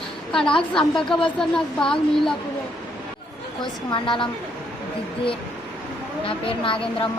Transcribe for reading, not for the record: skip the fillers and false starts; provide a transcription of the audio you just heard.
కడాకు సంపక వస్తారు నాకు బాగా నీళ్ళు అప్పుడు. కోసిగి మండలం దిద్ది. నా పేరు నాగేంద్రమ్మ.